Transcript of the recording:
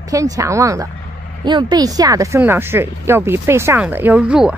偏强旺的，因为背下的生长势要比背上的要弱。